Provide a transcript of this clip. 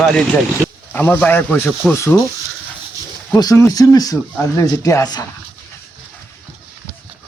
বাড়ি যাই। আমার ভাইয়া কইছে কচু কচু মিশু মিশু, আজ লইছে টিয়া ছাড়া।